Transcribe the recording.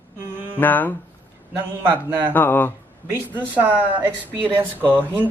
Ng? Ng Magna. Oo. Based dun sa experience ko, hindi.